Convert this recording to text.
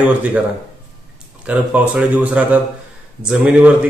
वरती करा, कारण पावसाळी दिवस राहतात, जमिनीवरती.